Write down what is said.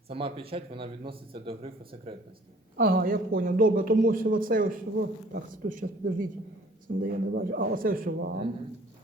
Сама печать, вона відноситься до грифу секретності. Ага, я понял. Добре, тому ось оце ось. Так, це тут зараз, подождіть. Це я не бачу. А оце ось вам. Мгм.